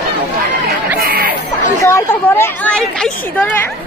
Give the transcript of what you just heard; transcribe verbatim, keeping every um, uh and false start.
ꯑꯩ ꯀꯃꯥꯏ ꯇꯧꯗꯣꯔꯦ? ꯑꯩ ꯑꯩ ꯁꯤꯗꯣꯔꯦ꯫